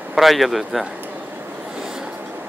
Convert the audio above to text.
Проедусь, да.